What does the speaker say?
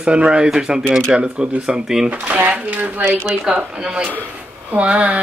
Sunrise or something like that. Let's go do something. Yeah, he was like, wake up. And I'm like, why?